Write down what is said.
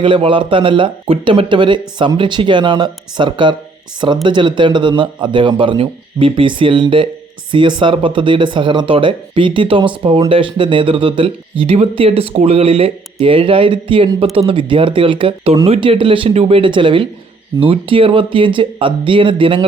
വളർത്താനല്ല, കുറ്റമറ്റവരെ സംരക്ഷിക്കാനാണ് സർക്കാർ ശ്രദ്ധ ചെലുത്തേണ്ടതെന്ന് അദ്ദേഹം പറഞ്ഞു. ബിപിസിഎല്ലിന്റെ സിഎസ്ആർ പദ്ധതിയുടെ സഹകരണത്തോടെ പി.ടി. തോമസ് ഫൗണ്ടേഷന്റെ നേതൃത്വത്തിൽ 28 സ്കൂളുകളിലെ 7081 വിദ്യാർത്ഥികൾക്ക് 98 ലക്ഷം രൂപയുടെ ചെലവിൽ 165 അധ്യയന ദിനങ്ങൾ.